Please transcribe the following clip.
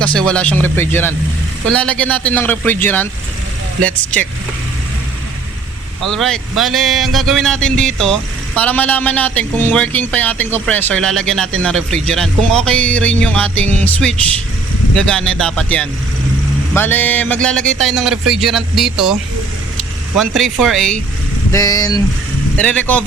Kasi wala siyang refrigerant. Kung lalagyan natin ng refrigerant, let's check. Alright, bale, ang gagawin natin dito, para malaman natin kung working pa yung ating compressor, lalagyan natin ng refrigerant. Kung okay rin yung ating switch, gagana dapat yan. Bale, maglalagay tayo ng refrigerant dito, 134A, then i-recover.